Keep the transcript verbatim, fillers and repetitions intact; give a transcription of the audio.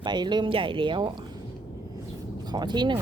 ใบเริ่มใหญ่แล้ว ขอที่หนึ่ง